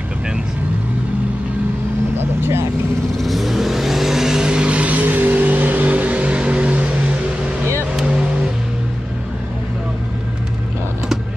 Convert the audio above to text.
The pins. I'll double check. Yep.